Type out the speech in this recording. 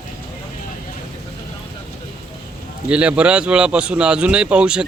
गेल्या बऱ्याच वेळापासून अजूनही पाहू शकता.